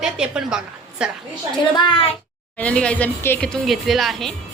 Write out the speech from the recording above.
ते पण बघा. चला. चलो, bye. Finally guys, आम्ही केक इथून घेतलेला आहे.